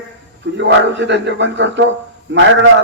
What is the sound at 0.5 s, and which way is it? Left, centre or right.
A man's voice, right.